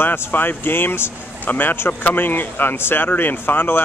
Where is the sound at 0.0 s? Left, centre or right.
Left.